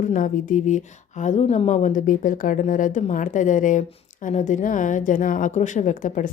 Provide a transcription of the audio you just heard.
ನಾವಿದ್ದೀವಿ, ಆದರೂ ನಮ್ಮ ಒಂದು BPL ಕಾರ್ಡನ್ನು ರದ್ದು ಮಾಡ್ತಾ ಇದ್ದಾರೆ ಅನ್ನೋದನ್ನು ಜನ ಆಕ್ರೋಶ ವ್ಯಕ್ತಪಡಿಸ್ತಾ.